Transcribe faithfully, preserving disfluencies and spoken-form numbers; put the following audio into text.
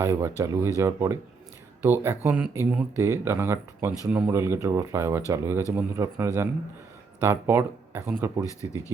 Flyover চালু হয়ে যাওয়ার পরে। তো এখন এই মুহূর্তে রানাঘাট পঞ্চান্ন নম্বর রেলগেটের উপর ফ্লাইওভার চালু হয়ে গেছে বন্ধুরা, আপনারা জানেন। তারপর এখনকার পরিস্থিতি কী?